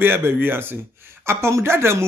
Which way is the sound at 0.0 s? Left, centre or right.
Right.